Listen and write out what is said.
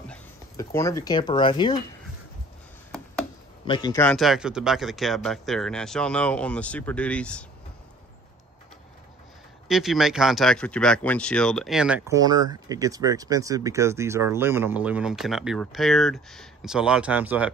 The corner of your camper right here, making contact with the back of the cab back there. Now, as y'all know, on the Super Duties, if you make contact with your back windshield and that corner, it gets very expensive because these are aluminum. Aluminum cannot be repaired. And so a lot of times they'll have